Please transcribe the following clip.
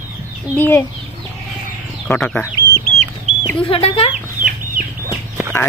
দিয়ে। ক টাকা? 200 টাকা।